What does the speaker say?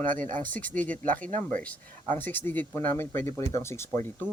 Natin ang 6-digit lucky numbers. Ang 6-digit po namin, pwede po rito ang 642,